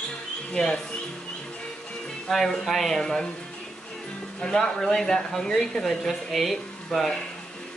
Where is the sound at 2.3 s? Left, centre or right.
Centre.